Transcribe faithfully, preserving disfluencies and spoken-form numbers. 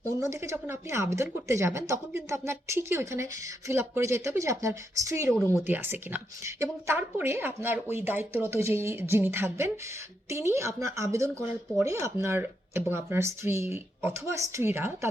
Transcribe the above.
অন্যদিকে যখন আপনি আবেদন করতে যাবেন তখন কিন্তু আপনার ঠিকই ওইখানে ফিল আপ করে যেতে হবে যে আপনার স্ত্রীর অনুমতি আছে কিনা। এবং তারপরে আপনার ওই দায়িত্বরত যেই যিনি থাকবেন তিনি আপনার আবেদন করার পরে আপনার এবং আপনার স্ত্রী অথবা স্ত্রীরা।